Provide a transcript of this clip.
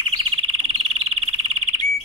(no speech)